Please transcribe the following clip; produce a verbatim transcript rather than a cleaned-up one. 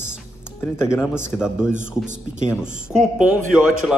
trinta gramas, que dá dois scoops pequenos. Cupom VIOTTI lá.